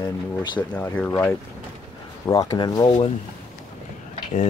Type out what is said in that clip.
And we're sitting out here ripe, rocking and rolling.